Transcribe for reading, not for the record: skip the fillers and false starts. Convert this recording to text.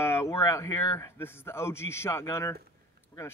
We're out here. This is the OG Shotgunner. We're gonna